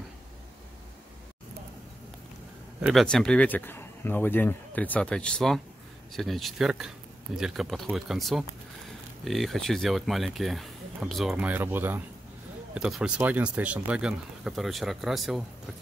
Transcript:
Ребят, всем приветик. Новый день, 30 число. Сегодня четверг, неделька подходит к концу. И хочу сделать маленький обзор моей работы. Этот Volkswagen Station Wagon, который вчера красил.